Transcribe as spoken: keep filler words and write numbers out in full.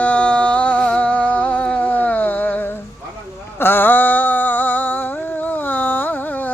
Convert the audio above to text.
ஆ.